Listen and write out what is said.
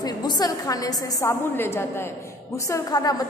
फिर गुसल खाने से साबुन ले जाता है। गुसल खाना।